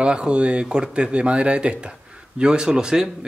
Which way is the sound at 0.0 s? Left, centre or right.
Right.